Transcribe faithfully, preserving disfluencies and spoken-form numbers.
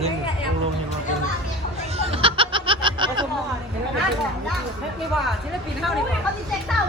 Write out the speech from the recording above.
ลงลงเห็นว่าเป็น นี่ว่าศิลปินเฮานี่ เขาสิแจ็คเต้า